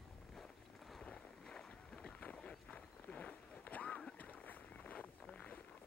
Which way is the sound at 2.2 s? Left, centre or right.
Left.